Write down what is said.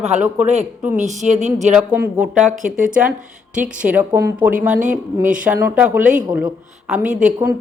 ভালো করে একটু মিশিয়ে দিন, যেরকম গোটা খেতে চান ঠিক সেরকম পরিমাণে মেশানোটা হলেই হলো। আমি দেখুন।